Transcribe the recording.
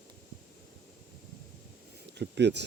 Капець.